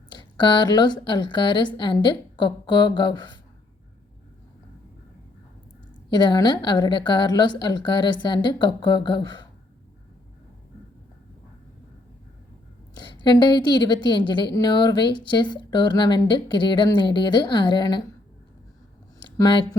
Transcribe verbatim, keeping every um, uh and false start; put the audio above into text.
Carlos Alcaraz and Coco Gauff. ഇതാണ് അവരുടെ Carlos Alcaraz and Coco Gauff. രണ്ടായിരത്തി ഇരുപത്തിയഞ്ചിലെ Norway chess tournament കിരീടം നേടിയത് ആരാണ്? മാഗ്നസ്.